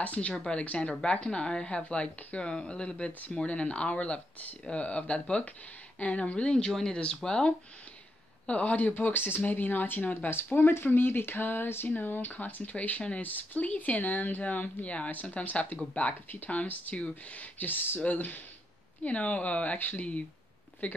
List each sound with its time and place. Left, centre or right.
0.0 s a woman's voice: left
10.3 s speech: left
12.6 s a woman's voice: left